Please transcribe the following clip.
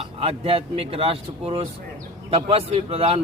આધ્યાત્મિક રાષ્ટ્રપુરુષ તપસ્વી પ્રધાન.